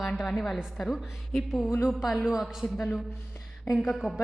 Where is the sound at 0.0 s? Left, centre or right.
Centre.